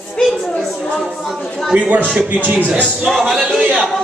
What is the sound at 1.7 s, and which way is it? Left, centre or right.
A man's voice, right.